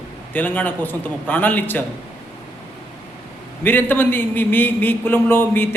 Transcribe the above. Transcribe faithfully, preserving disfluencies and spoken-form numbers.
తెలంగాణ కోసం తమ ప్రాణాలను ఇచ్చారు. మీరు ఎంతమంది మీ మీ మీ కులంలో మీ.